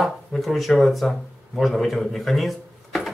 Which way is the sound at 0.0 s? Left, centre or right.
Centre.